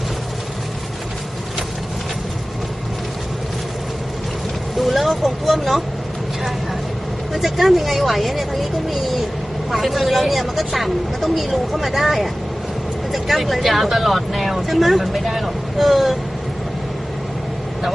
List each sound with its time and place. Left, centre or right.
4.8 s speech: centre
7.3 s speech: centre